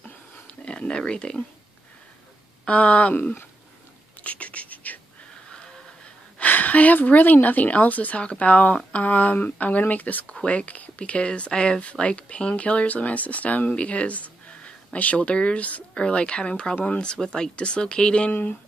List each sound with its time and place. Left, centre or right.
0.0 s a sound: centre
2.6 s speech: centre
4.2 s whispering: left
6.3 s speech: left